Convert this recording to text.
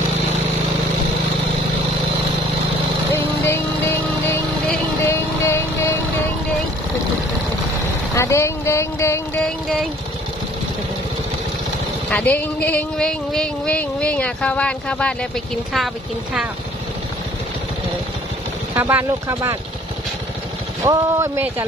ดิงดิงดิงดิงดิงดิงดิงดิงดิงดิง อ่ะดิงดิงดิงดิงดิง อ่ะดิงดิงวิ่งวิ่งวิ่งวิ่งอ่ะเข้าบ้านเข้าบ้านแล้วไปกินข้าวไปกินข้าว เข้าบ้านลูกเข้าบ้าน โอ้ยแม่จะ